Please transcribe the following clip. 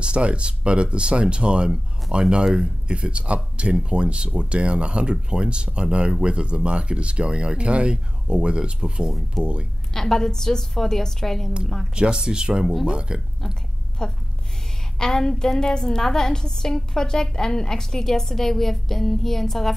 States. But at the same time, I know if it's up 10 points or down 100 points, I know whether the market is going okay or whether it's performing poorly. But it's just for the Australian market? Just the Australian wool market. Okay, perfect. And then there's another interesting project, and actually yesterday we have been here in South